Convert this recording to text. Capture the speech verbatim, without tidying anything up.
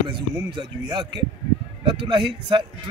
Tumezungumza juu yake na tuna.